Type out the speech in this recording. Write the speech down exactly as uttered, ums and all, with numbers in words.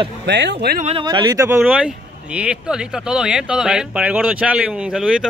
Bueno, bueno, bueno, bueno. Saludito para Uruguay. Listo, listo, todo bien, todo bien. para, Para el gordo Charlie, un saludito.